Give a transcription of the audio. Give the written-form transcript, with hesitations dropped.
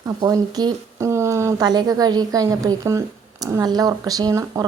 അപ്പോൾ എനിക്ക് തലയൊക്കെ കഴുകി കഴിഞ്ഞപ്പോഴേക്കും നല്ല ഉറക്കക്ഷീണം.